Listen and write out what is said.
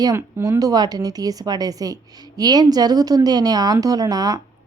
ముందు వాటిని తీసిపడేసేయి. ఏం జరుగుతుంది అనే ఆందోళన.